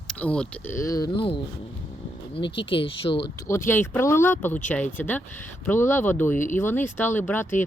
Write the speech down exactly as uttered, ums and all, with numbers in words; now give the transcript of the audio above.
От, е, ну, не тільки що. От я їх пролила, виходить, да? Пролила водою, і вони стали брати.